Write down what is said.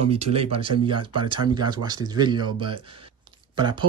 Gonna be too late by the time you guys watch this video, but I